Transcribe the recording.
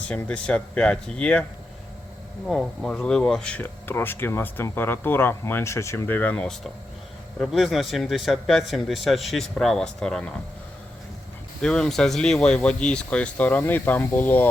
75 є. Ну, можливо, ще трошки у нас температура менше, ніж 90. Приблизно 75-76 права сторона. Дивимося з лівої водійської сторони, там було.